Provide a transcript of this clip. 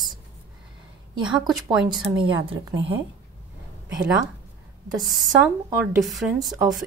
यहाँ कुछ पॉइंट्स हमें याद रखने हैं। पहला, the sum or difference of